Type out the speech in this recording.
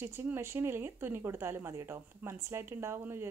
Stitching machine ഇല്ലെങ്കിൽ തുന്നി കൊടുത്താലും മതി കേട്ടോ. മനസ്സിലായിട്ടുണ്ടാവുമെന്ന്.